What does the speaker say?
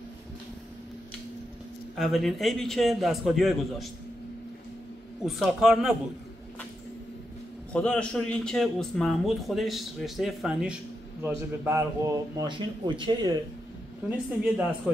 اولین عیبی که دستگاه DI گذاشت، اوساکار نبود. خدا را شکر این که اوس محمود خودش رشته فنیش راجع به برق و ماشین okay ه، تونستیم یه دستگاه.